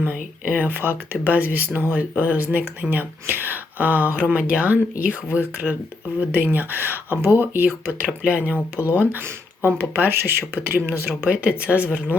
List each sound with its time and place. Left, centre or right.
0.0 s speech: right
6.1 s speech: right
7.9 s speech: right
8.9 s speech: right
11.3 s speech: right